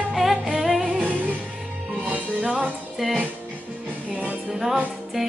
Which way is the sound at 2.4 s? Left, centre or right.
Right.